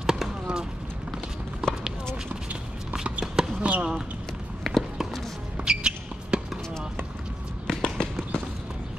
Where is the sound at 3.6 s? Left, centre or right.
Right.